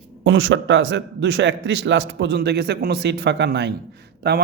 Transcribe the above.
59টা আছে, 231 লাস্ট পর্যন্ত গেছে, কোনো সিট ফাঁকা নাই। তা আমার।